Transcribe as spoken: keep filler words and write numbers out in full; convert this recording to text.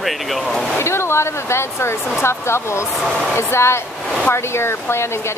Ready to go home. You're doing a lot of events or some tough doubles. Is that part of your plan in getting